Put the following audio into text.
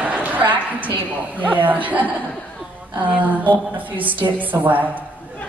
Crack the table. Yeah. More than a few steps away.